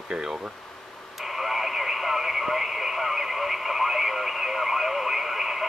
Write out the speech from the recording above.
Okay, over. Roger, sounded great. You sounded great to my ears there, my old ears.